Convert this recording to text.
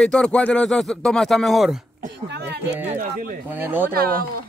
Editor, ¿cuál de los dos tomas está mejor? Con el otro.